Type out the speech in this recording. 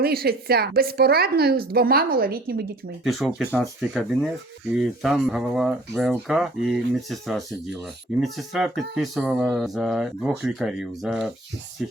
Залишиться безпорадною з двома малолітніми дітьми. Пішов в 15-й кабінет, і там голова ВЛК і медсестра сиділа. І медсестра підписувала за двох лікарів, за.